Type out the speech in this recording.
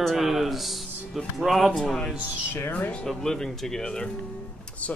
Is the problems sharing of living together.